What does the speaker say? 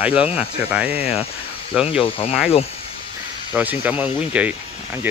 Lớn nè, xe tải lớn vô thoải mái luôn. Rồi xin cảm ơn quý anh chị. Anh chị.